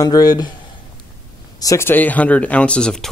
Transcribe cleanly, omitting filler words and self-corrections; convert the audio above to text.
600 to 800 ounces of